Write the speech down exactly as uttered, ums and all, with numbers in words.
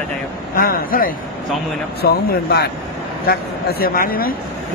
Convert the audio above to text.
ใจครับ อ่าเท่าไหร่ สองหมื่นครับ สองหมื่นบาท จากเสียหมายมีไหม